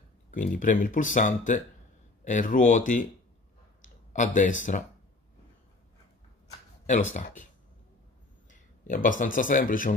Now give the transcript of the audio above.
Quindi premi il pulsante e ruoti a destra e lo stacchi. È abbastanza semplice, un